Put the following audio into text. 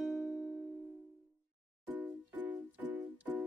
(no speech)